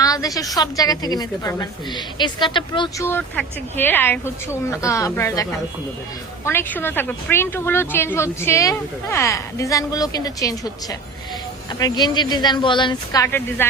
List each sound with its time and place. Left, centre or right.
0.0 s a sound: centre
0.5 s a woman's voice: centre
11.8 s a woman's voice: centre